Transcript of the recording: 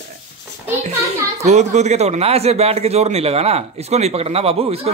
कूद कूद के तोड़ना, ऐसे बैठ के जोर नहीं लगाना। इसको नहीं पकड़ना बाबू, इसको।